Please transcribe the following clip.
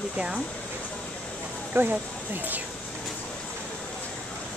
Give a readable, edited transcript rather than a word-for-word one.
Down. Go ahead. Thank you.